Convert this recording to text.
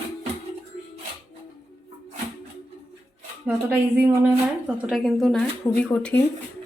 যতটা ইজি মনে হয় ততটা কিন্তু না, খুবই কঠিন।